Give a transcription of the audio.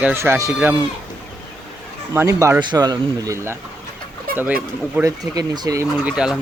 1180 গ্রাম মানে 1200, আলহামদুলিল্লাহ। তবে উপরের থেকে নিচের এই মুরগিটা।